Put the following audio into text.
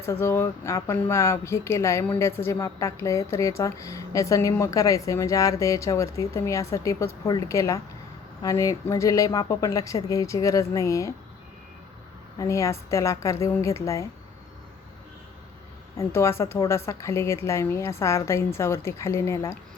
जो आपण हे केला आहे, मुंड्याचं जे माप टाकलं आहे, तर याचा निम्म करायचं आहे, म्हणजे अर्ध्या याच्यावरती. तर मी असा टेपच फोल्ड केला आणि म्हणजे लय मापं पण लक्षात घ्यायची गरज नाही आहे. आणि हे असं त्याला आकार देऊन घेतला आहे आणि तो असा थोडासा खाली घेतला आहे मी, असा अर्धा इंचावरती खाली नेला.